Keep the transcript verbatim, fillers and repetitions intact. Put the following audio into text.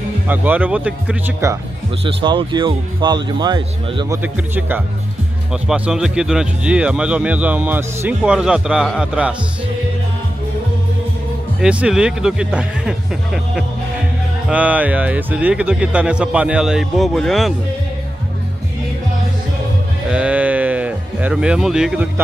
Agora eu vou ter que criticar. Vocês falam que eu falo demais, mas eu vou ter que criticar. Nós passamos aqui durante o dia, mais ou menos há umas cinco horas atrás. Esse líquido que tá... Ai, ai, esse líquido que tá nessa panela aí borbulhando, é... era o mesmo líquido que tá.